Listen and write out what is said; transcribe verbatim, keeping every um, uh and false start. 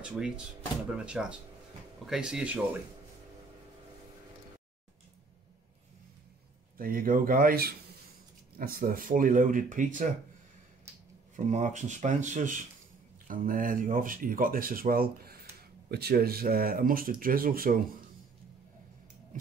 To eat and a bit of a chat. Okay, see you shortly. There you go, guys. That's the fully loaded pizza from Marks and Spencer's. And there you obviously you've got this as well, which is uh, a mustard drizzle. So